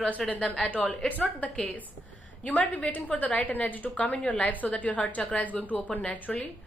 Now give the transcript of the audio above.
Interested in them at all. It's not the case. You might be waiting for the right energy to come in your life so that your heart chakra is going to open naturally.